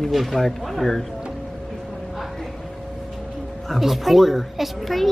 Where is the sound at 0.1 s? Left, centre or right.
Centre.